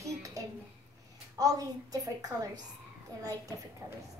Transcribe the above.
Pink and all these different colors. They're like different colors.